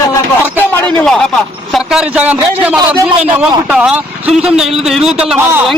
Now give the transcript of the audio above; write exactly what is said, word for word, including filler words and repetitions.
ಸರ್ಕಾರ ಮಾಡಿ ನೀವು. ಸರ್ಕಾರಿ ಜಾಗ ರಕ್ಷಣೆ ಮಾಡೋರು ನೀವೇನೆ ಹೋಗ್ಬಿಟ್ಟು ಸುಮ್ ಸುಮ್ನೆ ಇಲ್ಲದೆ ಇಲ್ಲದೆಲ್ಲ ಮಾಡಿದ್ರೆ.